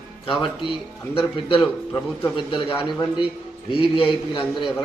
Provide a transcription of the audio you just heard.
కాబట్టి అందరు పెద్దలు, ప్రభుత్వ పెద్దలు కానివ్వండి, VVIPలు అందరూ ఎవరు.